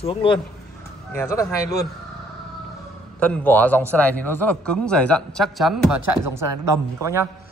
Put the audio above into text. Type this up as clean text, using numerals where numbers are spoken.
Xuống luôn, nghe rất là hay luôn. Thân vỏ dòng xe này thì nó rất là cứng, dày dặn, chắc chắn và chạy dòng xe này nó đầm các bác nhá.